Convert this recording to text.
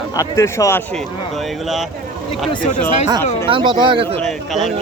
3880। তো এগুলা 3880 টাকা। কালার।